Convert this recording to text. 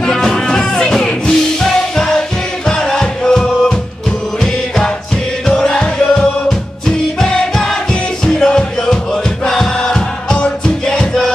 집에 가지 말아요. 우리 같이 놀아요. 집에 가기 싫어요. 오늘 밤 all together.